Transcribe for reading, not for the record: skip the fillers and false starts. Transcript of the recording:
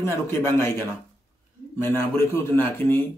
Na do ke banga i gana. Mais na bure ke wutu na kini.